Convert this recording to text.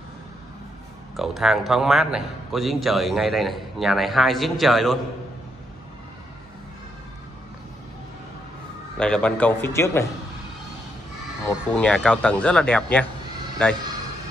Cầu thang thoáng mát này, có giếng trời ngay đây này. Nhà này hai giếng trời luôn. Đây là ban công phía trước này. Một khu nhà cao tầng rất là đẹp nha. Đây.